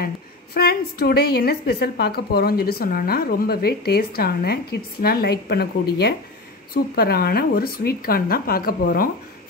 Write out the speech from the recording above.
Friends, today என்ன special பார்க்க போகிறோம்னு சொல்லி சொன்னோன்னா, ரொம்பவே டேஸ்டான கிட்ஸ்லாம் லைக் பண்ணக்கூடிய சூப்பரான ஒரு ஸ்வீட் கார்ன் தான் பார்க்க போகிறோம்.